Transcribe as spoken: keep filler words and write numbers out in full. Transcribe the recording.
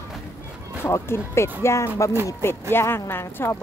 ขอกินเป็ดย่างบะหมี่เป็ดย่างนางชอบ